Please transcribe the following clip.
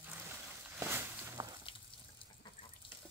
(no speech)